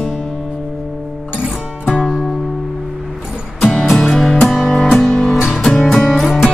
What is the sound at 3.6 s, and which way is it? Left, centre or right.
Music, centre.